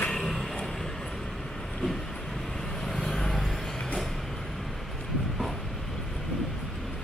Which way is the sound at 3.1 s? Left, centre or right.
Centre.